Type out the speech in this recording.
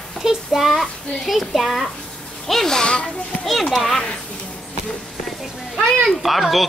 Taste that, taste that, and that, and that. I am. I'm go.